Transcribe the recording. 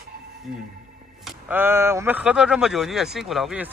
嗯。我们合作这么久，你也辛苦了，我给你。